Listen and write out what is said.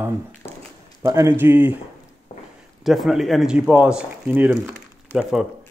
But energy, definitely energy bars, you need them, defo.